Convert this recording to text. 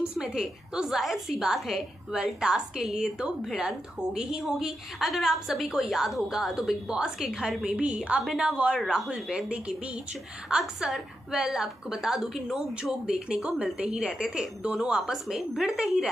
में थे, तो जाहिर सी बात है वेल टास्क के लिए तो भिड़ंत होगी ही होगी। अगर आप सभी को याद होगा तो बिग बॉस के घर में भी अभिनव और राहुल वैद्य के बीच अक्सर वेल आपको बता दूं कि नोक झोंक देखने को मिलते ही रहते थे, दोनों आपस में भिड़ते ही रहते।